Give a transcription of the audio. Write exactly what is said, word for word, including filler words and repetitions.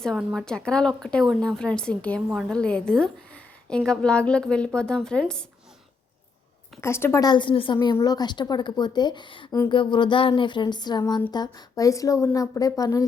అనమాట. చక్రాలు ఒక్కటే వండాం ఫ్రెండ్స్, ఇంకేం వండలేదు. ఇంకా వ్లాగ్లోకి వెళ్ళిపోదాం ఫ్రెండ్స్. కష్టపడాల్సిన సమయంలో కష్టపడకపోతే ఇంకా వృధా అనే ఫ్రెండ్స్ శ్రమ అంతా. వయసులో ఉన్నప్పుడే పనులు.